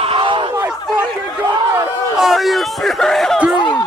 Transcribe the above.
Oh my fucking goodness! Are you serious? Dude!